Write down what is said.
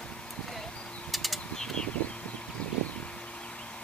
Good.